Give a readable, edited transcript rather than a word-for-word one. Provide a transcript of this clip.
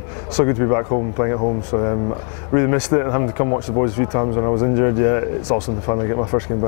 So good to be back home, playing at home. So really missed it and having to come watch the boys a few times when I was injured. Yeah, it's awesome to finally get my first game back.